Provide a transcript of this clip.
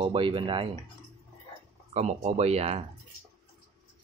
Bi bên đây có một ô bi à.